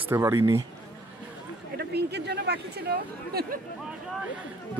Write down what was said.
আসতে পারিনি। এটা পিঙ্কের জন্য বাকি ছিল।